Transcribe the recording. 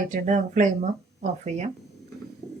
ആയിട്ടുണ്ട്. നമുക്ക് flame off ചെയ്യാം.